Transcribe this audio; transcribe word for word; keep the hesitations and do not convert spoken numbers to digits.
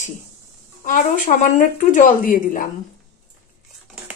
আরও সামান্য একটু জল দিয়ে দিলাম।